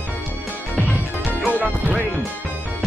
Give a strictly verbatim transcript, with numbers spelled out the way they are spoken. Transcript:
Yoga Flame.